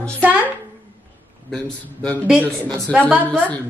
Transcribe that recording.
Sen? Ben biliyorsun, ben sebze yemeyi sevmiyorum.